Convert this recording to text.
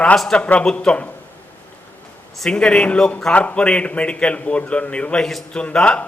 రాష్ట్ర ప్రభుత్వం సింగరేణిలో కార్పొరేట్ మెడికల్ బోర్డులో నిర్వహిస్తుందా?